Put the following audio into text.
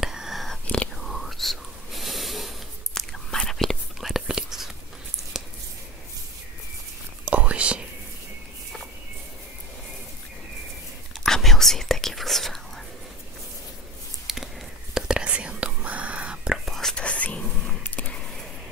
Maravilhoso, maravilhoso, maravilhoso. Hoje, a Melzita que vos fala, tô trazendo uma proposta assim.